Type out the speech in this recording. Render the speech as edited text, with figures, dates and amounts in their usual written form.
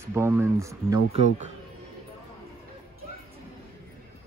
Bowman's Milk Oak.